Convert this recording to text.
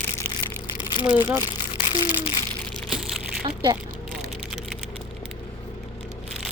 มือก็ อ่ะแกะ